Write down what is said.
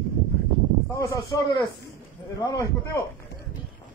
Estamos a sus órdenes, hermano ejecutivo.